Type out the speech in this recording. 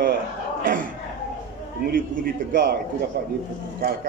Pengundi-pengundi tegar itu dapat diperkekalkan.